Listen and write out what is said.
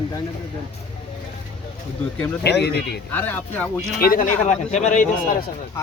আরে আপনি এখানে এখানে রাখেন ক্যামেরা, এই স্যার।